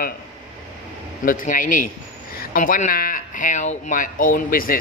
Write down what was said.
នៅថ្ងៃនេះ I'm wanna have my own business.